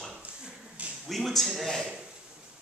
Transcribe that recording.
We would today